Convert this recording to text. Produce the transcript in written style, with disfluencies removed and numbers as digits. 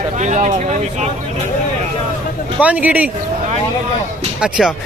5 गिड़ी। अच्छा।